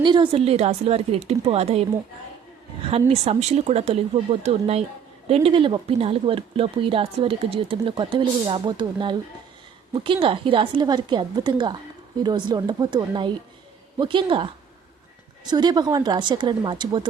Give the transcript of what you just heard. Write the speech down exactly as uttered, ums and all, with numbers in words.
అన్ని రోజుల్లో ఈ రాశుల వారికి రెట్టింపు ఆదాయము, అన్ని సమస్యలు కూడా తొలగిపోబోతూ ఉన్నాయి. రెండు వేల ముప్పై నాలుగు వరకు లోపు ఈ రాశుల వారి యొక్క జీవితంలో కొత్త వెలుగులు రాబోతూ ఉన్నారు. ముఖ్యంగా ఈ రాశుల వారికి అద్భుతంగా ఈ రోజులు ఉండబోతూ ఉన్నాయి. ముఖ్యంగా సూర్యభగవాన్ రాశిచక్రాన్ని మార్చిపోతూ.